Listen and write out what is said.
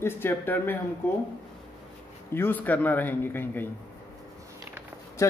इस चैप्टर में हमको यूज़ करना रहेंगे कहीं कहीं।